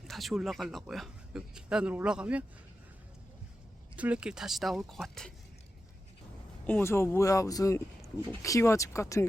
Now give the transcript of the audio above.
다시 올라가려고요. 여기 계단으로 올라가면 둘레길 다시 나올 것 같아. 어머, 저거 뭐야? 무슨 뭐 기와집 같은.